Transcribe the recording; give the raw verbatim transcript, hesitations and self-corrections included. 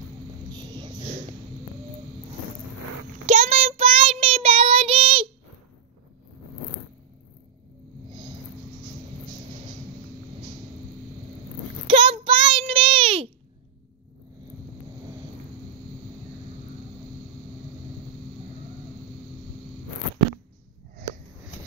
Come and find me, Melody! Come find me!